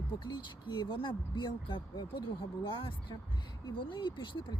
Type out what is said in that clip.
По кличці, вона Білка, подруга була Астра. І вони пішли.